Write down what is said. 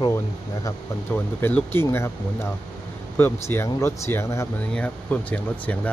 นะครับ control เป็นลูกกลิ้งนะครับ หมุนเอา เพิ่มเสียงลดเสียงนะครับเหมือนอย่างเงี้ยครับเพิ่มเสียงลดเสียงได้